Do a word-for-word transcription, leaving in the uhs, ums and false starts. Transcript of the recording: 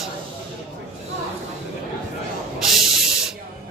Shh.